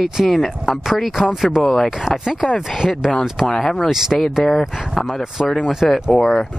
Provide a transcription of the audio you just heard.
18, I'm pretty comfortable. Like, I think I've hit balance point. I haven't really stayed there. I'm either flirting with it or